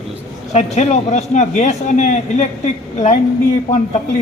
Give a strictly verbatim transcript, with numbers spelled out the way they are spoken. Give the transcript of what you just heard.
સાહેબ, છેલ્લો પ્રશ્ન, ગેસ અને ઇલેક્ટ્રિક લાઇનની પણ તકલીફ.